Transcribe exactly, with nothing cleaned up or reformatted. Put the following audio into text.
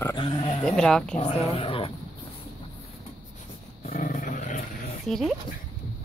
Det braker så. Siri?